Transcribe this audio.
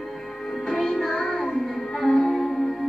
Dream on the fun.